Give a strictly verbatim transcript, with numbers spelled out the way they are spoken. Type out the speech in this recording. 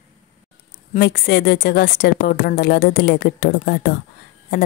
Mix ചെയ്ത് വെച്ച custard powder ഉണ്ടല്ലോ, അത് ഇതിലേക്ക് ഇട്ട് കൊടുക്കാം കേട്ടോ. എന്നിട്ട്.